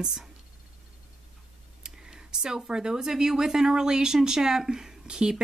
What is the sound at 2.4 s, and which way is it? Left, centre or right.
Speech, right.